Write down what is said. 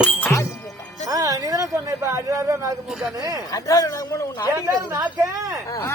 நாக்கு மூக்கா? நீ தானே சொன்ன இப்ப அடாடா நாக்கு மூக்கான்னு. அடாடா நாக்கு மூக்கா உன்னை என் பேரு நாக்கன்.